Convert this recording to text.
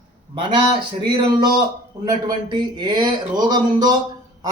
మన శరీరంలో ఉన్నటువంటి ఏ రోగముందో.